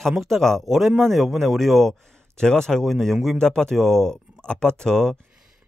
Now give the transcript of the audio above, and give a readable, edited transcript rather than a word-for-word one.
사 먹다가 오랜만에 요번에 우리 요 제가 살고 있는 영구임대 아파트 요 아파트.